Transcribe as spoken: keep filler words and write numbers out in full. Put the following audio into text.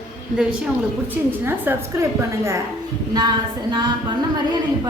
இந்த விஷயம் உங்களுக்கு பிடிச்சிருந்துச்சுன்னா சப்ஸ்கிரைப் பண்ணுங்கள். நான் நான் பண்ண மாதிரியே நீங்கள்.